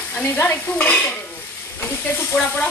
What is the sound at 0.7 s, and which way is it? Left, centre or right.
Speech, left.